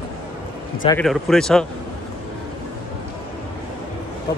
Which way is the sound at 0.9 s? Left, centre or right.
Centre.